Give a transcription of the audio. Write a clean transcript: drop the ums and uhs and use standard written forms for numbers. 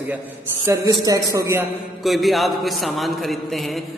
गया। Service tax हो गया, कोई भी आप कोई सामान खरीदते हैं।